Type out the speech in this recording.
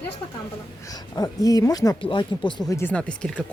Пляшка камбала. І можна платні послуги дізнатися, скільки